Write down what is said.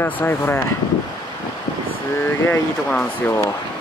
ださい、これ。すげえいいとこなんですよ。